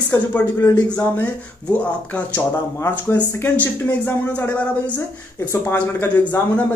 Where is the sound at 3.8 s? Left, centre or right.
Left.